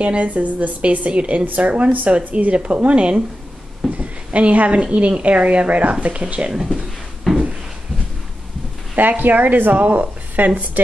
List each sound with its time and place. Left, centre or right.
0.0 s a woman's voice: right
6.5 s speech: centre
7.3 s drawer open or close: centre
8.9 s speech: right